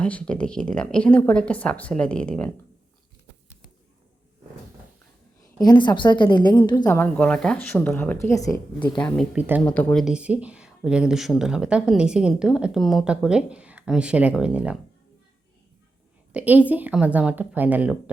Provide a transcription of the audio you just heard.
হয় সেটা দেখিয়ে দিলাম। এখানে উপরে একটা সাপ সেলাই দিয়ে দিবেন। এখানে সাপসাইটা দিলে কিন্তু জামার গলাটা সুন্দর হবে, ঠিক আছে? যেটা আমি পিতার মতো করে দিছি ওইটা কিন্তু সুন্দর হবে। তারপর নিচে কিন্তু একটু মোটা করে আমি সেলাই করে নিলাম। তো এই যে আমার জামাটা ফাইনাল লুকটা।